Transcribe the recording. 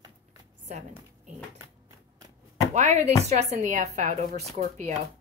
7, 8. Why are they stressing the F out over Scorpio?